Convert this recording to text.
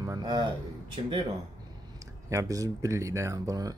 Mən Hə, kim deyir onu? Ya biz bilirik də, yəni bunu.